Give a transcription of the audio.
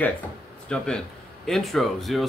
Okay, let's jump in. Intro, 0